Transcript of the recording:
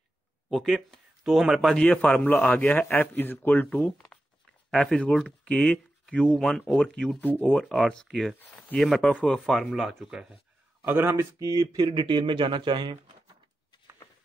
Okay, तो हमारे पास ये फार्मूला आ गया है F is equal to K Q1 over Q2 over R square। ये हमारे पास फार्मूला आ चुका है। अगर हम इसकी फिर डिटेल में जाना चाहें।